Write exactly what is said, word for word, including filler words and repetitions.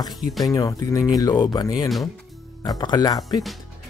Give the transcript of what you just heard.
Makikita nyo, tignan nyo yung looban. Ayan, no? Napakalapit.